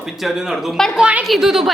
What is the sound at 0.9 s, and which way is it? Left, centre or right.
Speech, centre.